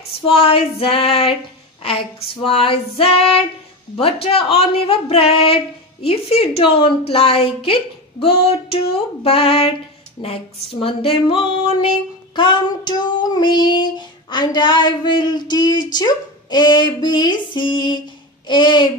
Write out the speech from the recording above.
X, Y, Z, X, Y, Z, butter on your bread. If you don't like it, go to bed. Next Monday morning, come to me and I will teach you ABC, A.